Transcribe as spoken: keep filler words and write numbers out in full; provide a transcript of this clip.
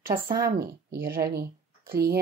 Czasami, jeżeli klient